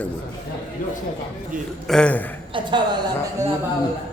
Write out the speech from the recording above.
အထပါလားမင်္ဂလာပါလား။